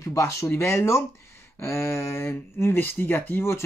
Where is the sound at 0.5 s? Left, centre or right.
Left.